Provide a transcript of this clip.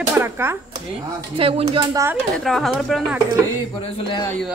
Para acá. ¿Sí? Ah, sí. Según yo andaba bien de trabajador, pero nada que ver. Sí, por eso les ayudaba.